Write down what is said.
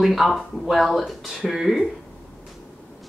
Up well too.